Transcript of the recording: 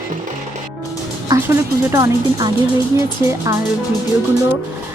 আসলে পুজোটা অনেকদিন আগে হয়ে গিয়েছে আর ভিডিওগুলো।